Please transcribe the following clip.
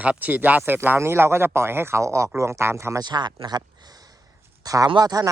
ครับฉีดยาเสร็จแล้วนี้เราก็จะปล่อยให้เขาออกรวงตามธรรมชาตินะครับ ถามว่าถ้า